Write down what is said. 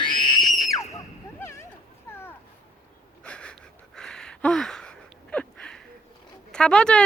잡아줘야.